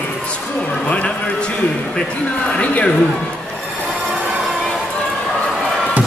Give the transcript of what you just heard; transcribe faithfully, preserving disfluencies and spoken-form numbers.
Score by number two, Bettina Ringerhun.